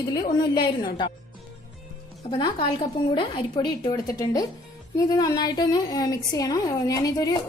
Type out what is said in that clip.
ഇതിൽ ഒന്നും ഇല്ലായിരുന്നു കേട്ടോ. അപ്പോൾ ഞാൻ കാൽ കപ്പും കൂടെ അരിപ്പൊടി ഇട്ട് കൊടുത്തിട്ടുണ്ട്. ഇനി ഇത് നന്നായിട്ടൊന്ന് മിക്സ് ചെയ്യണം. ഞാനിതൊരു